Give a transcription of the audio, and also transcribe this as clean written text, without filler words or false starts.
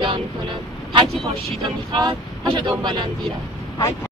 می‌کنم. هر کی خورشیدو می‌خواد پاشه دنبالم بیاد.